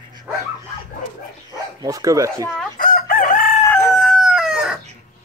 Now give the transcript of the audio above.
Most követi.